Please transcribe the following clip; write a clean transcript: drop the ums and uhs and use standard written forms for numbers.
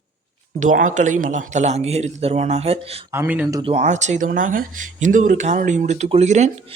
துஆக்களையும் அல்லாஹ் தஆலா அங்கீகரித்து தருவானாக. ஆமீன் என்று துஆ செய்தவனாக இந்த ஒரு காணொலியை முடித்துக் கொள்கிறேன்.